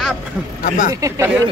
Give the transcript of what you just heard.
Apa?